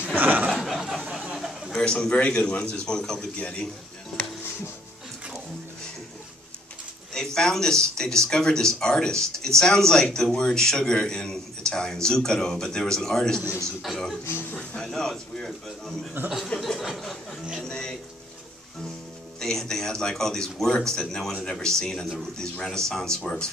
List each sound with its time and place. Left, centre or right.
0.0 s a sound: right
0.5 s a sound: centre
1.7 s a man's voice: centre
2.7 s a man's voice: centre
3.3 s a man's voice: left
7.2 s a man's voice: centre
14.5 s a man's voice: left
14.8 s a man's voice: centre
16.5 s a sound: centre
16.8 s speech: centre
17.6 s music: centre
19.4 s a man's voice: centre